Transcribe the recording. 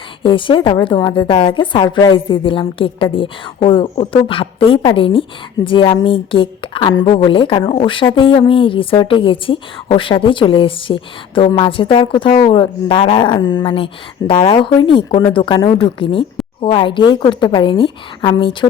এসে তারপরে তোমাদের দাদাকে সারপ্রাইজ দিয়ে দিলাম কেকটা দিয়ে। ও ও তো ভাবতেই পারেনি যে আমি কেক আনবো বলে, কারণ ওর সাথেই আমি রিসর্টে গেছি, ওর সাথেই চলে এসেছি। তো মাঝে তো আর কোথাও দাঁড়াও হয়নি, কোনো দোকানেও ঢুকিনি, ও আইডিয়াই করতে পারেনি। আমি ছোট।